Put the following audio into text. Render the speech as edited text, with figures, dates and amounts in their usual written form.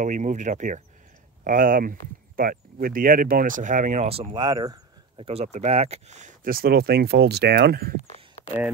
We moved it up here. But with the added bonus of having an awesome ladder that goes up the back, this little thing folds down and